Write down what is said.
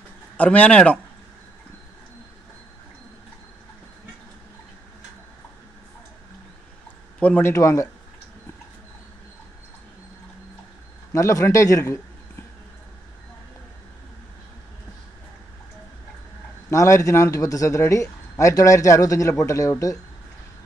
அருமையான இடம். ஃபோன் பண்ணிவிட்டு வாங்க. நல்ல ஃப்ரண்டேஜ் இருக்குது. 4410 சதுர அடி, 1965 போட்ட லேஅவுட்டு.